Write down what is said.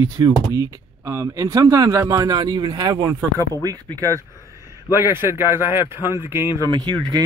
Week. And sometimes I might not even have one for a couple weeks because, like I said, guys, I have tons of games. I'm a huge gamer.